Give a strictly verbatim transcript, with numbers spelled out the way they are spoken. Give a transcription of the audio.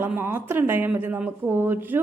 മാത്രം ഉണ്ടായാൽ മതി, നമുക്ക് ഒരു.